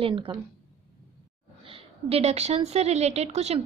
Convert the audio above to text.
Income. Deduction से related कुछ।